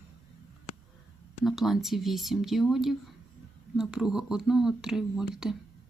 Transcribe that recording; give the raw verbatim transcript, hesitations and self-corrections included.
На планці вісім діодів, напруга одного три вольти.